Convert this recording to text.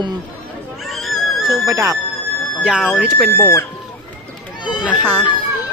เครื่องประดับ ยาวนี่จะเป็นโบสถ์ นะคะ